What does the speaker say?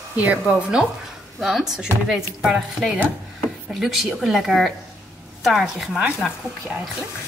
Hier bovenop. Want, zoals jullie weten, een paar dagen geleden werd Luxie ook een lekker taartje gemaakt. Nou, koekje eigenlijk.